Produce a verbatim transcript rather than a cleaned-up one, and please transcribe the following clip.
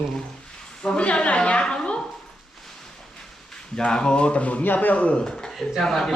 ไม่เอาหน่อยยาเขาลูก ยาเขาตำรวจเงียบไปเอาเออ จ้างมา.